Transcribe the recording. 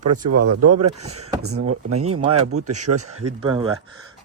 Працювала добре, на ній має бути щось від BMW.